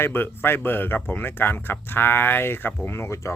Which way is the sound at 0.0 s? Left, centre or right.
Left.